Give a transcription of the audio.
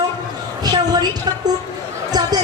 হে হরি ঠাকুর, যাদের।